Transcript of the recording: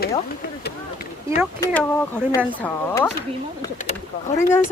이렇게요. 걸으면서.